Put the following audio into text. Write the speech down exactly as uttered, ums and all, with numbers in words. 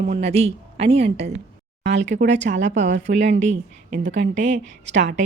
ఉన్నది అని అంటది. నాలుక కూడా చాలా పవర్ఫుల్ అండి. ఎందుకంటే స్టార్ట్.